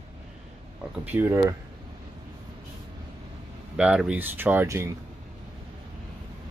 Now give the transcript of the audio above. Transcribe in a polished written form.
Our computer, batteries charging.